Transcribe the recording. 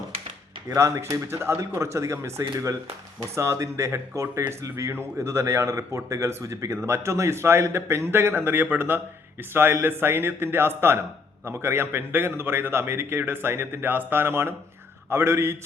Iran നിക്ഷേപിച്ചത്. അതിൽ കുറച്ചധികം മിസൈലുകൾ മൊസാദിന്റെ ഹെഡ്ക്വാർട്ടേഴ്സിൽ വീണു എന്ന് തന്നെയാണ് റിപ്പോർട്ടുകൾ സൂചിപ്പിക്കുന്നത്. മറ്റൊന്ന്, ഇസ്രായേലിന്റെ പെന്റഗൺ എന്നറിയപ്പെടുന്ന ഇസ്രായേലിലെ സൈന്യത്തിന്റെ ആസ്ഥാനം. നമുക്കറിയാം, പെന്റഗൺ എന്ന് പറയുന്നത് അമേരിക്കയുടെ സൈന്യത്തിന്റെ ആസ്ഥാനമാണ്. അവിടെ ഒരു ഈച്ച